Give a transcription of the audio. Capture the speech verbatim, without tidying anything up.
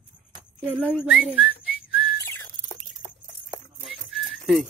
ಎಲ್ಲ ಬಾರಿ.